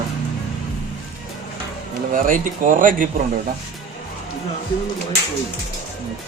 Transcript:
നല്ല വെറൈറ്റി കുറേ ഗ്രിപ്പറുണ്ട് കേട്ടോ.